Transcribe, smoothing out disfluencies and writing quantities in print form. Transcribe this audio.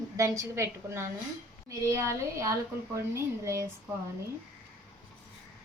దంచి పెట్టుకున్నాను. మిరియాలు, యాలకుల పొడిని ఇందులో వేసుకోవాలి.